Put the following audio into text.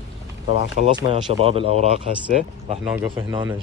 طبعا خلصنا يا شباب الأوراق، هسه راح نوقف هنا.